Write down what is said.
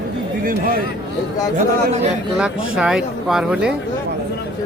1,60,000 পার হলে।